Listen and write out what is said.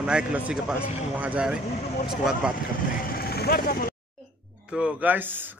नायक लस्सी के पास, हम वहाँ जा रहे हैं, उसके बाद बात करते हैं। तो गाइस।